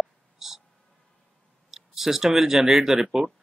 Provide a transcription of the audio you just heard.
System will generate the report.